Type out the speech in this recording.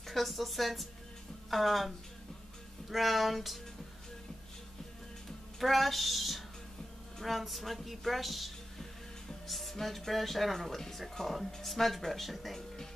Coastal Scents round brush, round smudgy brush, smudge brush, I don't know what these are called. Smudge brush, I think.